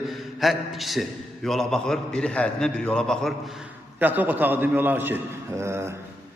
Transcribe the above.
Hər ikisi yola baxır, biri həyətinə, biri yola baxır. Yataq otağı demək olar ki,